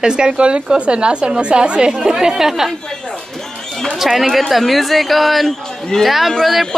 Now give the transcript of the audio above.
Es que alcohólico se nace, no se hace. Trying to get the music on. Yeah. Damn, brother.